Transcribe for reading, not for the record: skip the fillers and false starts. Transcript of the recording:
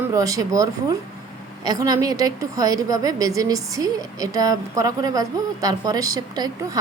রসে ভরপুর। এখন আমি এটা একটু খয়েরিভাবে বেজে নিচ্ছি। এটা কড়া করে ভাজবো, তারপরের শেপটা একটু।